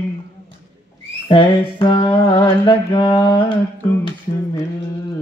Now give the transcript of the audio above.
ऐसा लगा तुमसे मिल।